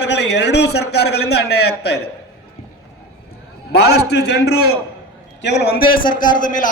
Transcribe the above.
ಎರಡೂ ಸರ್ಕಾರಗಳಿಂದ ಅನ್ಯಾಯ ಆಗ್ತಾ ಇದೆ. ಬಹಳಷ್ಟು ಜನರು ಕೇವಲ ಒಂದೇ ಸರ್ಕಾರದ ಮೇಲೆ.